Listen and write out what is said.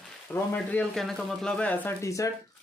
Raw material कहने का मतलब है ऐसा टी शर्ट।